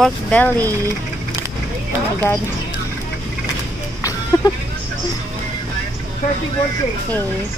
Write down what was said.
Pork belly. Oh my God. Okay.